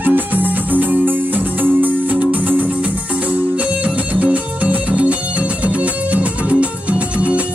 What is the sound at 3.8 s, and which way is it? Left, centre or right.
Music, right.